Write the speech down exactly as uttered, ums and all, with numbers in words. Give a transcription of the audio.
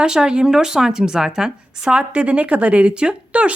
Arkadaşlar yirmi dört santim zaten. Saatte de ne kadar eritiyor? dört.